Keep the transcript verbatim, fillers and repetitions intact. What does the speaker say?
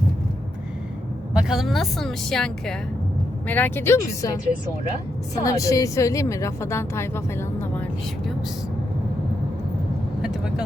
Bakalım nasılmış Yankı? Merak ediyor musun? üç yüz metre sonra sağa Sana bir şey söyleyeyim mi? Rafadan Tayfa falan da varmış, biliyor musun? Hadi bakalım.